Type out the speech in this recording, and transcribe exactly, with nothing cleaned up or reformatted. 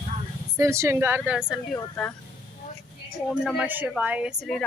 शिव श्रृंगार दर्शन भी होता है। ओम नमः शिवाय श्री।